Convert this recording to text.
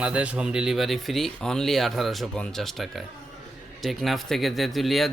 Bangladesh home delivery free, only 1850 টাকায়। টেকনাফ থেকে তেঁতুলিয়া।